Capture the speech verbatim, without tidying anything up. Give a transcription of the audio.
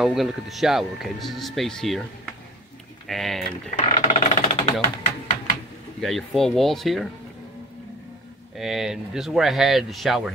Now we're gonna look at the shower. Okay, this is the space here, and you know, you got your four walls here, and this is where I had the shower.